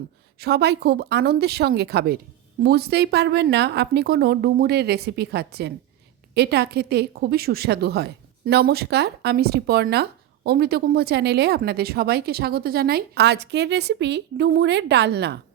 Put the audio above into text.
সবাই খুব আনন্দের সঙ্গে খাবেন। বুঝতেই পারবেন না আপনি কোনো ডুমুরের রেসিপি খাচ্ছেন। এটা খেতে খুবই সুস্বাদু হয়। নমস্কার, আমি শ্রীপর্ণা, অমৃতকুম্ভ চ্যানেলে আপনাদের সবাইকে স্বাগত জানাই। আজকের রেসিপি ডুমুরের ডালনা।